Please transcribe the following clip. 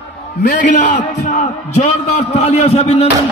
मेघनाथ, जोरदार तालियों से अभिनंदन।